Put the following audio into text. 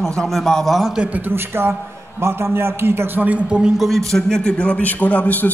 No, tamhle mává, to je Petruška, má tam nějaký takzvaný upomínkový předměty, byla by škoda, abyste